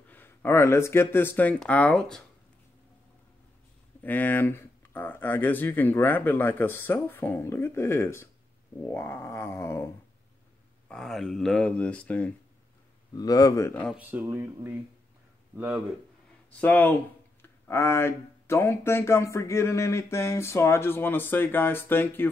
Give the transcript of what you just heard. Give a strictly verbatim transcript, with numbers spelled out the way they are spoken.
All right, let's get this thing out. And I guess you can grab it like a cell phone. Look at this. Wow. I love this thing. Love it. Absolutely love it. So I don't think I'm forgetting anything. So I just want to say, guys, thank you.